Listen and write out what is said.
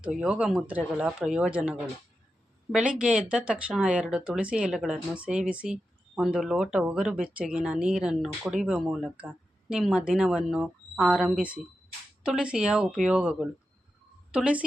ಯೋಗ ಮುದ್ರೆಗಳ ಪ್ರಯೋಜನಗಳು. ಬೆಳಿಗ್ಗೆ ಎದ್ದ ತಕ್ಷಣ 2 ತುಳಸಿ ಎಲೆಗಳನ್ನು ಸೇವಿಸಿ. ಒಂದು ಲೋಟ ಉಗುರು ಬೆಚ್ಚಗಿನ ನೀರನ್ನು ಕುಡಿಯುವ ಮೂಲಕ ನಿಮ್ಮ ದಿನವನ್ನು ಆರಂಭಿಸಿ. ತುಳಸಿಯ ಉಪಯೋಗಗಳು. ತುಳಸಿ.